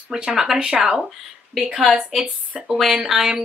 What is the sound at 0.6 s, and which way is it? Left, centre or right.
Speech, right.